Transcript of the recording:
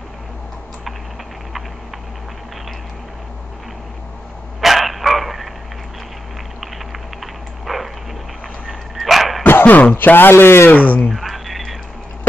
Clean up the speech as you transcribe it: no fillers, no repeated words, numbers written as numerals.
Chales.